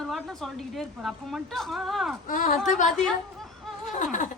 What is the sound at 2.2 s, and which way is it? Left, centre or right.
Speech, left.